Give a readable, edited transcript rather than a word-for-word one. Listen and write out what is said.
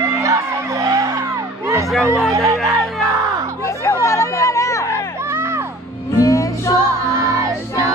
就是你，你是我的月亮，你是我的月亮。你说爱。